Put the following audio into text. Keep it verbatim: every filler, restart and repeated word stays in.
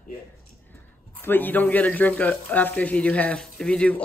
Yeah. But you don't get a drink after if you do half. If you do